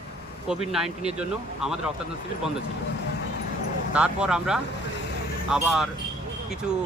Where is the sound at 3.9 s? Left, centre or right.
Centre.